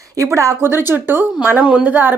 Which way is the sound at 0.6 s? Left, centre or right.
Right.